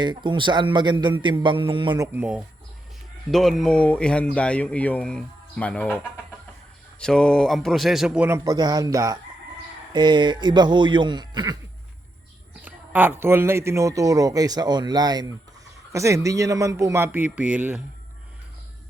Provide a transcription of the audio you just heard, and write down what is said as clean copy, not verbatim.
Kung saan magandang timbang ng manok mo, doon mo ihanda yung iyong manok. So, ang proseso po ng paghahanda, eh, iba ho yung actual na itinuturo kaysa online. Kasi hindi niyo naman po mapipil.